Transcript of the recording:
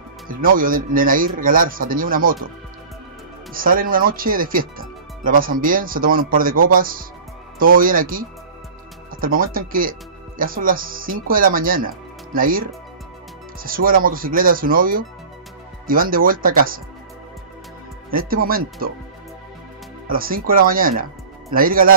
El novio de Nahir Galarza tenía una moto y salen una noche de fiesta. La pasan bien, se toman un par de copas, todo bien aquí, hasta el momento en que ya son las 5 de la mañana. Nahir se sube a la motocicleta de su novio y van de vuelta a casa. En este momento, a las 5 de la mañana, Nahir